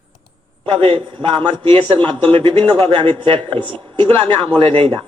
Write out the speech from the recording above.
ভাবে বা আমার পিএস এর মাধ্যমে বিভিন্নভাবে আমি থ্রেট পাইছি, এগুলো আমি আমলে নেই না।